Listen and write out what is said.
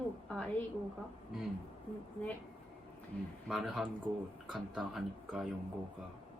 아, 英語가? 네. 말하는 거 간단하니까 영어가.